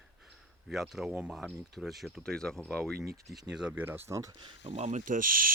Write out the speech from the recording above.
wiatrołomami, które się tutaj zachowały i nikt ich nie zabiera stąd. No mamy też